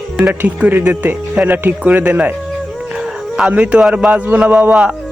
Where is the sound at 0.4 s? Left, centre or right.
Right.